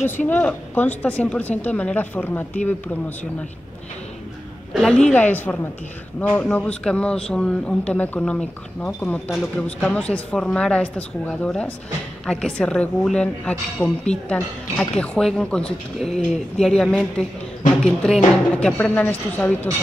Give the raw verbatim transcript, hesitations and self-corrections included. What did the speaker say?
Patrocinio consta cien por ciento de manera formativa y promocional. La liga es formativa, no, no buscamos un, un tema económico, ¿no? Como tal, lo que buscamos es formar a estas jugadoras, a que se regulen, a que compitan, a que jueguen con su, eh, diariamente, a que entrenen, a que aprendan estos hábitos.